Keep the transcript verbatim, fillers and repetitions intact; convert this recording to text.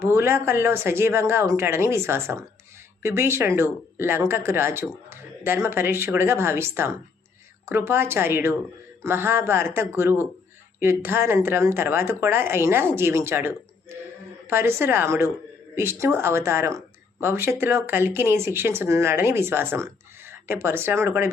భూలోకంలో సజీవంగా ఉంటాడని విశ్వాసం. విభీషణుడు లంకకు రాజు, ధర్మ పరీక్షకుడిగా భావిస్తాం. కృపాచార్యుడు మహాభారత గురువు, యుద్ధానంతరం తర్వాత కూడా అయినా జీవించాడు. పరశురాముడు విష్ణువు అవతారం, భవిష్యత్తులో కల్కిని శిక్షించనున్నాడని విశ్వాసం. అంటే పరశురాముడు కూడా.